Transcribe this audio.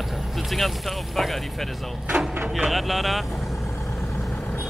Sitzt den ganzen Tag auf dem Bagger, die fette Sau. Hier, Radlader.